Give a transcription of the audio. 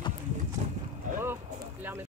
Oh, l'air.